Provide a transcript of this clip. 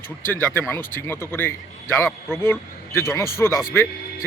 ছুটছেন যাতে মানুষ ঠিকমতো করে, যারা প্রবল যে জনস্রোত আসবে।